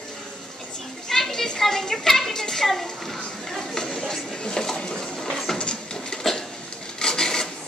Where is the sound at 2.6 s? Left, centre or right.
Centre.